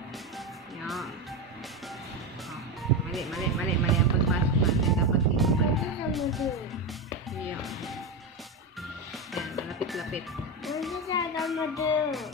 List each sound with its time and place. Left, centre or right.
0.8 s music: centre
2.8 s music: centre
7.6 s speech: centre
9.3 s music: centre
11.3 s speech: centre